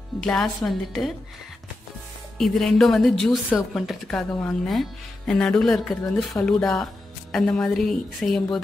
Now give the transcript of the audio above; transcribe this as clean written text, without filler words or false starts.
Class வந்துட்டு இது ரெண்டும் வந்து ஜூஸ் சர்வ் பண்ணுறதுக்காக வாங்கினேன். நடுவில் இருக்கிறது வந்து ஃபலூடா அந்த மாதிரி செய்யும்போது.